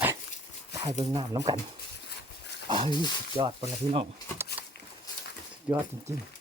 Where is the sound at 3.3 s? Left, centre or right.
Right.